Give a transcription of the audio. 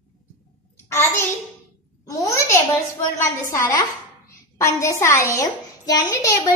അതിൽ 3 table spoon പഞ്ചസാരയും 2 table